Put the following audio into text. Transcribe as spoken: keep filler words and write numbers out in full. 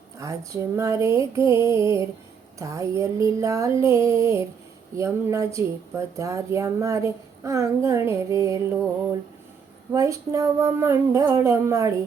આજ મારે ઘેર થાય લીલા લેર, યમુનાજી પધાર્યા મારે આંગણે રે લોલ. વૈષ્ણવ મંડળ માળી.